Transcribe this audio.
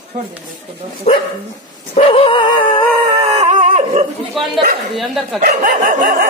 छोड़ दीजिए इसको, उसको अंदर कर दीजिए, अंदर कर दीजिए।